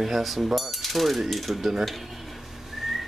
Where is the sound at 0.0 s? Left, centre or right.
Centre.